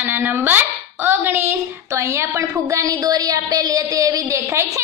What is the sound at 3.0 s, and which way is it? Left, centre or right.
A woman's voice, right.